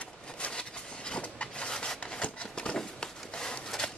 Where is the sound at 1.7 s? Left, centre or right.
Centre.